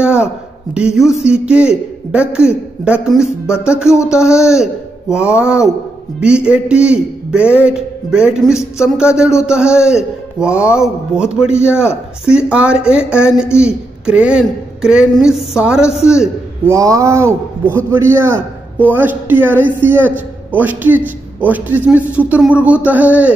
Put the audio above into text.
DUCK duck, duck means बतख होता है। वाव। BAT bat, bat means चमगादड़ होता है। वाव, बहुत बढ़िया। CRANE crane, crane means सारस। वाव, बहुत बढ़िया। OSTRICH ostrich, ostrich means शुतुरमुर्ग होता है।